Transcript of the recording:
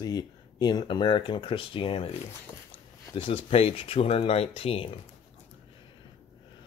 In American Christianity. This is page 219.